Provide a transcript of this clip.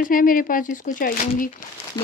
हैं मेरे पास जिसको चाहिए होंगी।